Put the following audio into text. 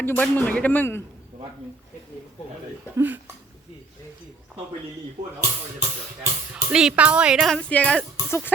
อยู่เบิดมืออยู่เด้อมึง เข้าไปรีๆพูดแล้วเขาจะไปจอดกัน หลีเป้าอ้อยเด้อคำเสียก็สุก